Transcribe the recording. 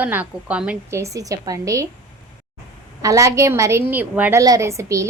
నాకు కామెంట్ చేసి చెప్పండి. అలాగే మరిన్ని వడల రెసిపీలు.